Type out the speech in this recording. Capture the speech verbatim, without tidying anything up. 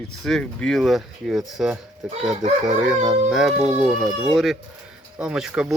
І цих біла, і оця така дикарина не було на дворі. Самочка була.